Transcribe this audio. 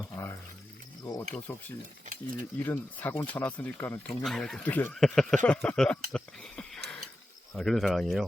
아유, 이거 어쩔 수 없이 일은 사고는 쳐놨으니까는 정면해야지 어떻게. 아, 그런 상황이에요.